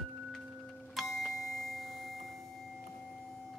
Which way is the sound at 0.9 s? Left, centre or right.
Centre.